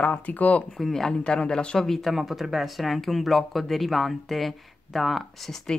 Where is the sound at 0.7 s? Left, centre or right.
Centre.